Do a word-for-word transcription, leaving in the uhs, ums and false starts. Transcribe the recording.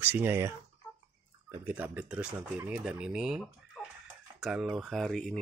Produksinya ya. Tapi kita update terus nanti ini. Dan ini kalau hari ini.